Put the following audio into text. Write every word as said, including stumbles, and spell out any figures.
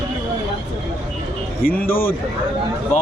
Hindu.